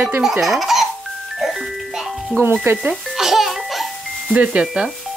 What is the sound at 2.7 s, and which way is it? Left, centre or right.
Speech, right.